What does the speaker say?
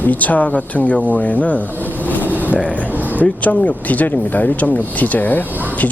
이 차 같은 경우에는 1.6 디젤입니다. 1.6 디젤.